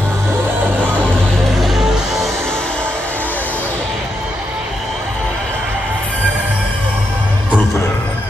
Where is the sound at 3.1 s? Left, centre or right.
Left.